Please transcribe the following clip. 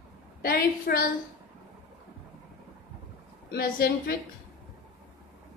Peripheral mesenteric.